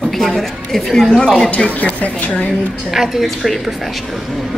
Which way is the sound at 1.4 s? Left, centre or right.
Left.